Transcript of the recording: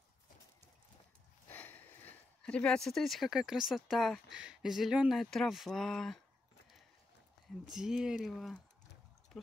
Ребят, смотрите, какая красота. Зеленая трава, дерево.